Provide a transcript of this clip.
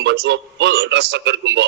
ചുവപ്പ് ഡ്രസ്സൊക്കെ എടുക്കുമ്പോ.